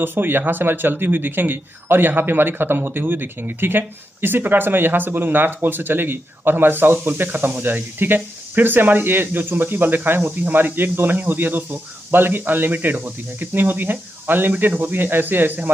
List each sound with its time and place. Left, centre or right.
0.0 s speech: right